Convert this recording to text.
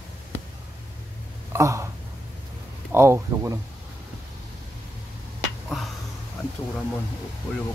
아우, 요거는 안쪽으로 한번 올려볼까요?